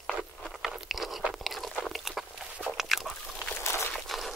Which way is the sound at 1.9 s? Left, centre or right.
Centre.